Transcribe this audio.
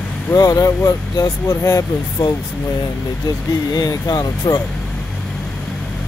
Well, that's what happens, folks, when they just give you any kind of truck.